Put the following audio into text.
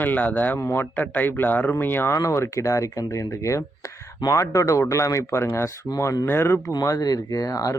இல்லாத மொட்டை டைப்பில் அருமையான ஒரு கிடாரி கன்று இருக்கு. மாட்டோட உடலமைப்பு பாருங்க, சும்மா நெருப்பு மாதிரி இருக்குது.